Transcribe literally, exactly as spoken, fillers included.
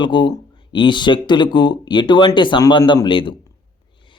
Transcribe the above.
ఈ శక్తులకు ఎటువంటి సంబంధం లేదు.